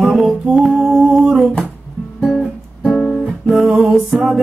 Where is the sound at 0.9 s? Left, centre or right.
Centre.